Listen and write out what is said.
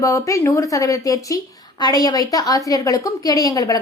வகுப்பில் 100% தேர்ச்சி அடைய வைத்த ஆசிரியர்களுக்கும் கேடயங்கள்.